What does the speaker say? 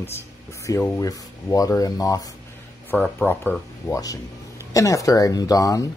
Fill with water enough for a proper washing. And after I'm done,